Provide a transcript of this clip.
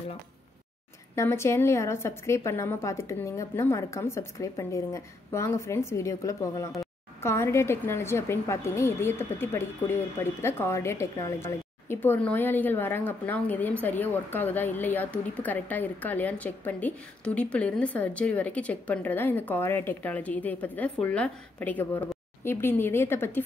நம்ம சேனலை யாராவது சப்ஸ்கிரைப் பண்ணாமல் பார்த்துட்டு இருந்தீங்க அப்படின்னா மறக்காமல் சப்ஸ்கிரைப் பண்ணிடுங்க. வாங்க ஃப்ரெண்ட்ஸ், வீடியோக்குள்ளே போகலாம். கார்டியா டெக்னாலஜி அப்படின்னு பார்த்தீங்கன்னா இதயத்தை பற்றி படிக்கக்கூடிய ஒரு படிப்பு தான் கார்டியா டெக்னாலஜி. இப்போ ஒரு நோயாளிகள் வராங்க அப்படின்னா அவங்க இதயம் சரியாக ஒர்க் ஆகுதா இல்லையா, துடிப்பு கரெக்டாக இருக்கா இல்லையான்னு செக் பண்ணி துடிப்புலேருந்து சர்ஜரி வரைக்கும் செக் பண்ணுறதா இந்த கார்டியா டெக்னாலஜி. இதை பற்றி தான் ஃபுல்லாக படிக்க போகிறோம். இப்படி இந்த இதயத்தை பற்றி